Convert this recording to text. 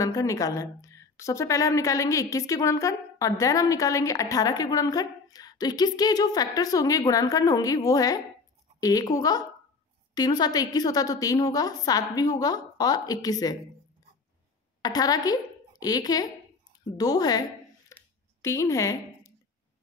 गुणनखंड निकालना है। तो सबसे पहले हम निकालेंगे 21 के गुणनखंड और then हम निकालेंगे 18 के गुणनखंड। तो 21 के जो फैक्टर्स होंगे, गुणनखंड होंगे, वो है 1 होगा, 3 7 21 होता तो 3 होगा, 7 भी होगा और 21 है। 18 के 1 है, 2 है, 3 है,